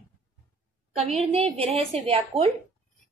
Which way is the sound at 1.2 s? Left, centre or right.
Right.